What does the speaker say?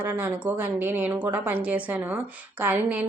అని అనుకోకండి, నేను కూడా పనిచేశాను. కానీ నేను.